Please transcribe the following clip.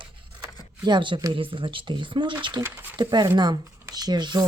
Я вже вирізала 4 смужечки. Тепер нам ще